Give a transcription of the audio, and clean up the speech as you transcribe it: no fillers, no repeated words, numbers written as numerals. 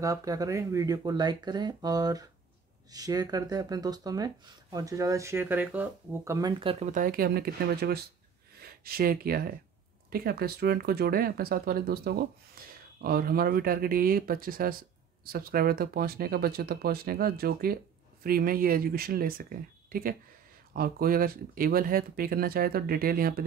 आप क्या करें, वीडियो को लाइक करें और शेयर कर दें अपने दोस्तों में, और जो ज़्यादा शेयर करेगा वो कमेंट करके बताए कि हमने कितने बच्चों को शेयर किया है। ठीक है, अपने स्टूडेंट को जोड़ें, अपने साथ वाले दोस्तों को। और हमारा भी टारगेट यही है 25,000 सब्सक्राइबर तक पहुंचने का, बच्चों तक पहुंचने का, जो कि फ्री में ये एजुकेशन ले सकें। ठीक है, और कोई अगर एबल है तो पे करना चाहे तो डिटेल यहाँ पे।